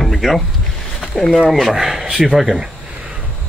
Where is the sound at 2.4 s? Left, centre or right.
Right.